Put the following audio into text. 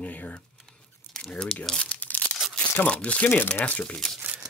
Here. Here we go. Come on, just give me a masterpiece.